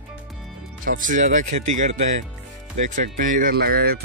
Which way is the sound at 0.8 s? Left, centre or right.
Right.